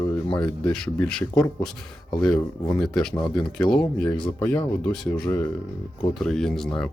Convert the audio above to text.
Мають дещо більший корпус, але вони теж на 1 кОм, я їх запаяв, досі вже котрий, я не знаю,